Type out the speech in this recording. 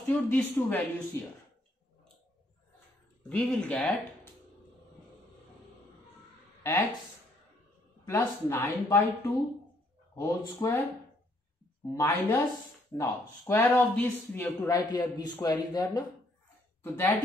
Substitute these two values here. We will get x plus 9 by 2 whole square minus, now square of this we have to write here, b square is there now. So that